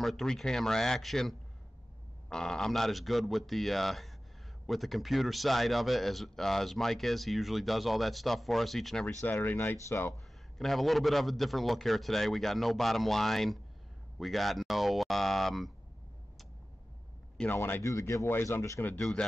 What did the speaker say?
Three camera action. I'm not as good with the computer side of it as Mike is. He usually does all that stuff for us each and every Saturday night. So, gonna have a little bit of a different look here today. We got no bottom line. We got no, you know, when I do the giveaways, I'm just gonna do them.